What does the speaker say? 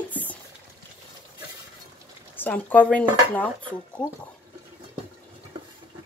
So I'm covering it now to cook.